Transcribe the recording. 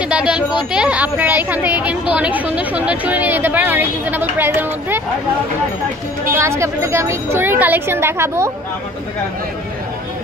দাদুয়ান কোতে আপনারা এখান থেকে কিন্তু অনেক সুন্দর সুন্দর চুড়ি নিয়ে যেতে পারেন অনেক রিজনেবল প্রাইসের মধ্যে। তো আজকে আপনাদেরকে আমি চুড়ির কালেকশন দেখাবো।